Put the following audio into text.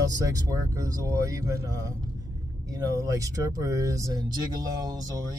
Sex workers, or even, you know, like strippers and gigolos, or